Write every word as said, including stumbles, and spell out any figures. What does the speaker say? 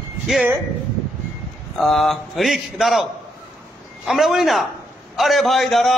ইয়ে রিক দাঁড়াও, আমরা বলি না আরে ভাই দাঁড়াও।